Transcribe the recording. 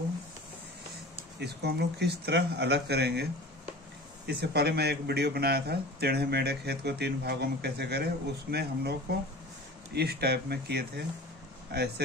इसको हम लोग किस तरह अलग करेंगे। इससे पहले मैं एक वीडियो बनाया था टेढ़े मेढ़े खेत को तीन भागों में कैसे करें, उसमें हम लोग को इस टाइप में किए थे, ऐसे।